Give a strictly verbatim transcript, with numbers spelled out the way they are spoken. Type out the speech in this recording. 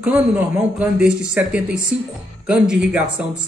Cano normal, um cano deste de setenta e cinco, cano de irrigação de